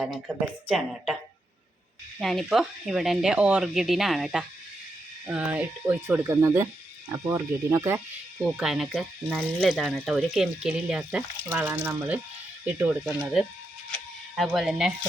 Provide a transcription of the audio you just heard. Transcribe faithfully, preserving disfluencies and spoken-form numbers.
അതിനൊക്കെ ബെസ്റ്റാണ് കേട്ടോ. ഞാനിപ്പോൾ ഇവിടെ എന്റെ ഓർക്കിഡിനാണ് കേട്ടോ ഒഴിച്ചു കൊടുക്കുന്നത്. അപ്പോൾ ഓർക്കിഡിനൊക്കെ പൂക്കാനൊക്കെ നല്ല ഇതാണ് കേട്ടോ. ഒരു കെമിക്കലില്ലാത്ത വളമാണ് നമ്മൾ ഇട്ട് കൊടുക്കുന്നത്. അതുപോലെ തന്നെ.